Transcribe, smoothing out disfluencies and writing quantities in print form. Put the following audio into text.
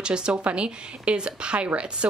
Which is so funny, is pirates. So